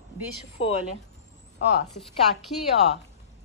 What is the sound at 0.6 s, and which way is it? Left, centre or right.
Speech, centre.